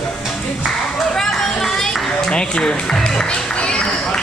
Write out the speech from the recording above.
Bravo, Mike. Thank you. Thank you.